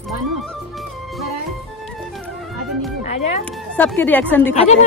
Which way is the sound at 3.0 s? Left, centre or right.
Centre.